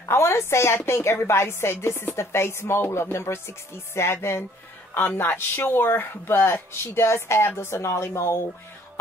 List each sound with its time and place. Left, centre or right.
0.1 s speech: left